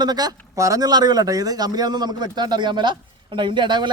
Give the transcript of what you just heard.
എന്നൊക്കെ പറഞ്ഞുള്ള അറിവില്ല കേട്ടോ. ഏത് കമ്പനിയാണെന്ന് നമുക്ക് വ്യക്തമായിട്ട് അറിയാൻ മേല. കണ്ടോ, ഇതിന്റെ ഇടവേള.